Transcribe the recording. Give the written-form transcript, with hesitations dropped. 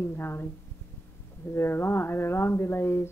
County. Are there long delays?